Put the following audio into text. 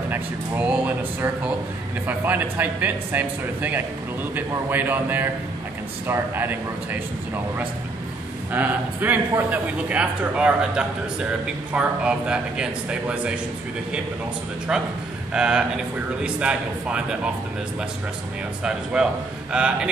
I can actually roll in a circle, and if I find a tight bit, same sort of thing, I can put a little bit more weight on there, I can start adding rotations and all the rest of it. It's very important that we look after our adductors. They're a big part of that, again, stabilization through the hip and also the trunk. And if we release that, you'll find that often there's less stress on the outside as well.